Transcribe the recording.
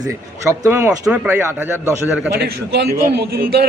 সপ্তম এবং অষ্টমে প্রায় 8,000 10,000 কাছাকাছি। সুকান্ত মজুমদার।